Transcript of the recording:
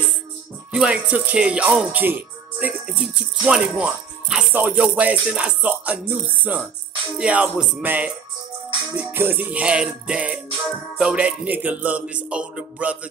You ain't took care of your own kid. Nigga, if you 21, I saw your ass and I saw a new son. Yeah, I was mad because he had a dad. So that nigga loved his older brother.